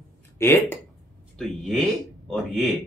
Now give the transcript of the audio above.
8, तो ये और ये।